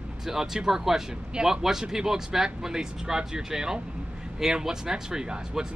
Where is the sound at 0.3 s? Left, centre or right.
Centre.